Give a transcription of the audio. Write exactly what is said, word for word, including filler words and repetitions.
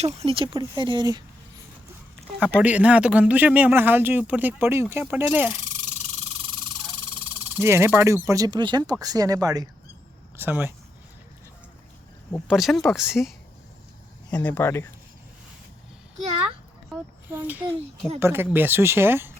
જો નીચે પડ્યું. અરે અરે, આ પડ્યું. ના, આ તો ગંદુ છે. મેં હમણાં હાલ જોયું, ઉપરથી એક પડ્યું. ક્યાં પડે લે? જે એને પાડ્યું. ઉપર જે પેલું છે ને પક્ષી, એને પાડ્યું. સમય ઉપર છે ને પક્ષી, એને પાડ્યું. ક્યાં? ઉપર કંઈક બેસ્યું છે.